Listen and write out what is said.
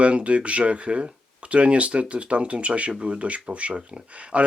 Błędy, grzechy, które niestety w tamtym czasie były dość powszechne. Ale